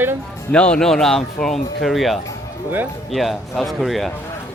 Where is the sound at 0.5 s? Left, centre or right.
Centre.